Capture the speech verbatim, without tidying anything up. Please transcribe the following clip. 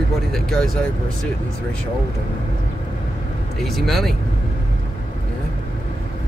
Everybody that goes over a certain threshold, and easy money. You know?